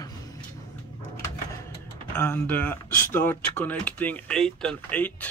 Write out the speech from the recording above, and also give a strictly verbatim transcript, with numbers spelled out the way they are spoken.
And uh, start connecting eight and eight.